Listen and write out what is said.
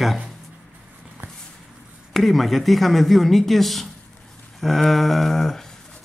Κρίμα, γιατί είχαμε δύο νίκες.